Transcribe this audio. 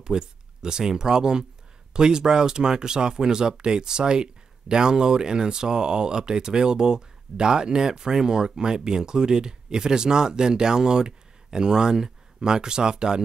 With the same problem. Please browse to Microsoft Windows Update site, download and install all updates available. .NET Framework might be included. If it is not, then download and run Microsoft.